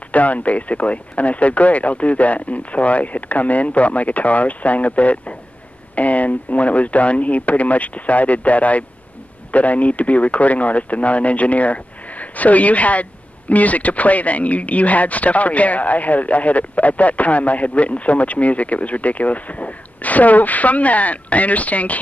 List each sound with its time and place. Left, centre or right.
0.1 s speech: left